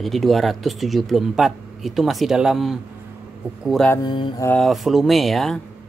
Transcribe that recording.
Jadi 274 itu masih dalam ukuran volume ya.